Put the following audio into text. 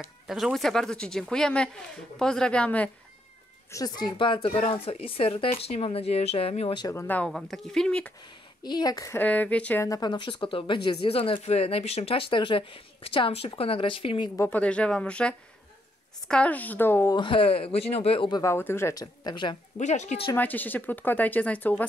Także Łucja, bardzo Ci dziękujemy. Pozdrawiamy wszystkich bardzo gorąco i serdecznie. Mam nadzieję, że miło się oglądało Wam taki filmik. I jak wiecie, na pewno wszystko to będzie zjedzone w najbliższym czasie, także chciałam szybko nagrać filmik, bo podejrzewam, że z każdą godziną by ubywało tych rzeczy. Także buziaczki, trzymajcie się cieplutko, dajcie znać, co u Was.